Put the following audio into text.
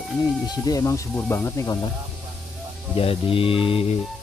Ini di sini emang subur banget nih kawan-kawan. Jadi.